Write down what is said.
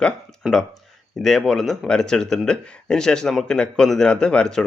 കണ്ടോ, ഇതേപോലെ ഒന്ന് വരച്ചെടുത്തിട്ടുണ്ട്. അതിന് ശേഷം നമുക്ക് നെക്കൊന്ന് ഇതിനകത്ത് വരച്ചു.